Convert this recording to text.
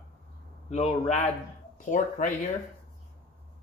Little rad port right here.